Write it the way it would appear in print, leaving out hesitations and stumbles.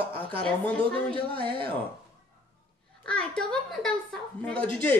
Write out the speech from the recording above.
A Carol mandou de onde ela é, ó. Ah, então vamos mandar um salve pra ela. Manda, DJ.